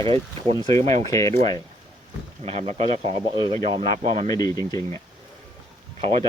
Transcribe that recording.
คนซื้อไม่โอเคด้วย นะครับ แล้วก็เจ้าของก็บอกเออก็ยอมรับว่ามันไม่ดีจริง ๆ เนี่ย เขาก็จะ